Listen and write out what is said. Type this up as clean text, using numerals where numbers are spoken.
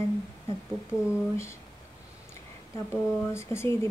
Nagpo-push. Tapos, kasi di